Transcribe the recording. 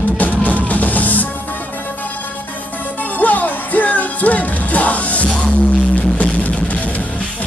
One, two, three, go!